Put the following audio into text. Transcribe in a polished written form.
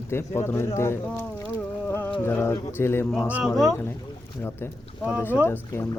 পদ্মা নদীতে যারা জেলে মাছ মারে এখানে রাতে, তাদের সাথে আজকে আমরা।